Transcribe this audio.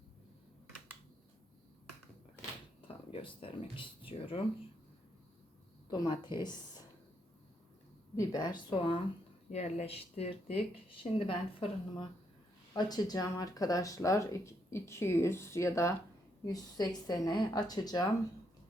Tam göstermek istiyorum. Domates, biber, soğan yerleştirdik. Şimdi ben fırınımı açacağım arkadaşlar. 200 ya da 180'e açacağım.